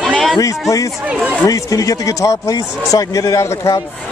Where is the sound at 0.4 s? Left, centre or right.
Left.